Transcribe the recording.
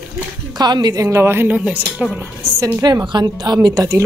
Kha a mit englo ah hian lo hnawih sak lawk rawh sen rem ah khan a mit ah tih.